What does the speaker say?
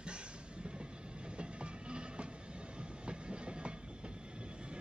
(no speech)